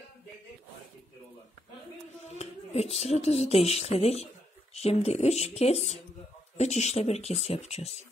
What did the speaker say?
3 sıra düzü de işledik. Şimdi 3 kez 3 işle bir kez yapacağız.